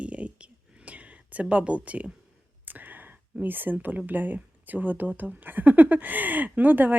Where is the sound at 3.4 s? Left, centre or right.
Right.